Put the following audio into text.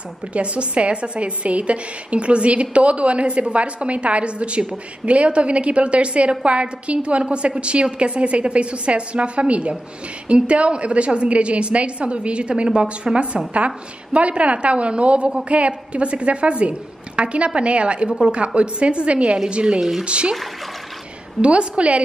Porque é sucesso essa receita. Inclusive, todo ano eu recebo vários comentários do tipo: Glei, eu tô vindo aqui pelo terceiro, quarto, quinto ano consecutivo, porque essa receita fez sucesso na família. Então, eu vou deixar os ingredientes na edição do vídeo e também no box de informação, tá? Vale pra Natal, Ano Novo, ou qualquer época que você quiser fazer. Aqui na panela, eu vou colocar 800 ml de leite, 2 colheres